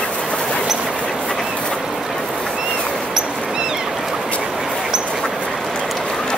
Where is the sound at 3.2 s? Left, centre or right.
Right.